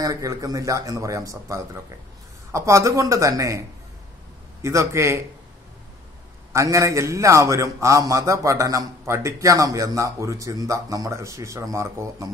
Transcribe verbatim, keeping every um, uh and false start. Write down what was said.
അങ്ങനെ കേൾക്കുന്നില്ല എന്ന് പറയാം സപ്താഹത്തിലൊക്കെ. അപ്പൊ അതുകൊണ്ട് തന്നെ ഇതൊക്കെ അങ്ങനെ എല്ലാവരും ആ മതപഠനം പഠിക്കണം എന്ന ഒരു ചിന്ത നമ്മുടെ ഋഷീശ്വരന്മാർക്കോ നമ്മുടെ